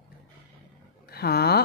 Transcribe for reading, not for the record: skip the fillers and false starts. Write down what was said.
好。